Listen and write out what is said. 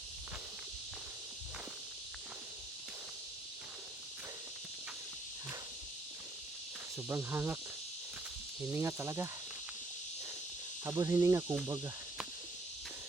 Sobrang hangak. Hininga talaga. Habol hininga kung baga.